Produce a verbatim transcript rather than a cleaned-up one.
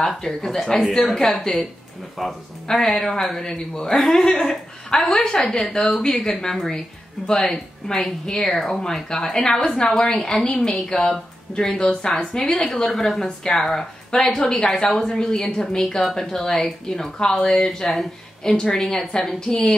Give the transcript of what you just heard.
After, because I, I still kept it in the closet somewhere. Alright, I don't have it anymore. I wish I did though. It would be a good memory. But my hair, oh my god. And I was not wearing any makeup during those times. Maybe like a little bit of mascara. But I told you guys I wasn't really into makeup until like, you know, college and interning at seventeen.